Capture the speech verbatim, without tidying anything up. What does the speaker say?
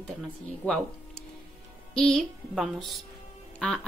Interna así, wow. Y vamos a